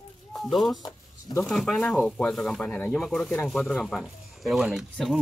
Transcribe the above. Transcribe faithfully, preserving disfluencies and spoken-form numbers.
Dos, dos campanas o cuatro campanas eran. Yo me acuerdo que eran cuatro campanas. Pero bueno, según